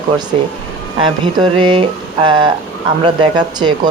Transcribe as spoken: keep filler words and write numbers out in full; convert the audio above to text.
করছি। ভিতরে আমরা দেখাচ্ছি।